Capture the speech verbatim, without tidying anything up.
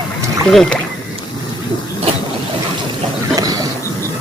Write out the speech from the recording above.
Sige.